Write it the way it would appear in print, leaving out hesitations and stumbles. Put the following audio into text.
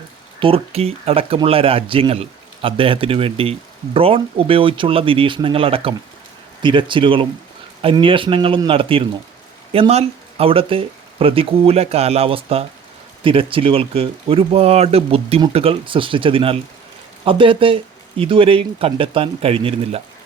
തുർക്കി അടക്കമുള്ള രാജ്യങ്ങൾ അദ്ദേഹത്തിന് വേണ്ടി ഡ്രോൺ ഉപയോഗിച്ചുള്ള നിരീക്ഷണങ്ങളടക്കം തിരച്ചിലുകളും അന്വേഷണങ്ങളും നടത്തിയിരുന്നു. എന്നാൽ അവിടുത്തെ പ്രതികൂല കാലാവസ്ഥ തിരച്ചിലുകൾക്ക് ഒരുപാട് ബുദ്ധിമുട്ടുകൾ സൃഷ്ടിച്ചതിനാൽ അദ്ദേഹത്തെ ഇതുവരെയും കണ്ടെത്താൻ കഴിഞ്ഞിരുന്നില്ല.